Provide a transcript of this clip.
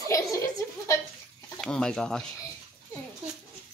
Oh my gosh.